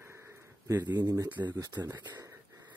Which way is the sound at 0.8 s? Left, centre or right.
Right.